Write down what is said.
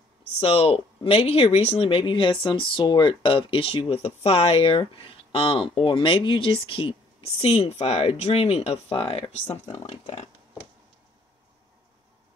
So maybe here recently, maybe you had some sort of issue with a fire, or maybe you just keep seeing fire, dreaming of fire, something like that.